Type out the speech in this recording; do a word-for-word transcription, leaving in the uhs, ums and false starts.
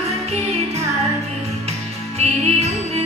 के धागे तेरी।